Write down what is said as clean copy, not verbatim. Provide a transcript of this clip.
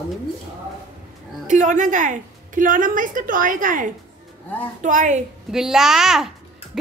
खिलौना कहाँ है? खिलौना मैं इसका टॉय कहाँ है? टॉय। गुल्ला।